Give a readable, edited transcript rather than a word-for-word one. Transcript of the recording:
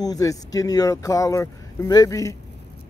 Use a skinnier collar. Maybe.